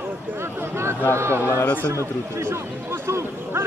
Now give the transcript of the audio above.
Tak, tohle na 10 metrů, ty vole.